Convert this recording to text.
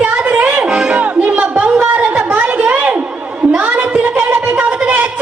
ಆದರೆ ನಿಮ್ಮ ಬಂಗಾರದ ಬಾಳಿಗೆ ನಾನೇ ತಿಲಕ ಇಡಬೇಕಾಗುತ್ತದೆ.